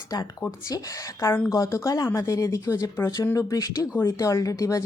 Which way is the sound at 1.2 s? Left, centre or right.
Left.